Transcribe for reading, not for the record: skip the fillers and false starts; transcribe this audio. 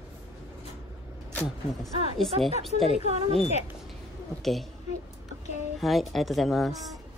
あ、なんかいいっすね。ぴったり。うん。オッケー。はい、オッケー。はい、ありがとうございます。